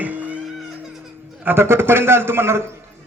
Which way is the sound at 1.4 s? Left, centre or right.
Right.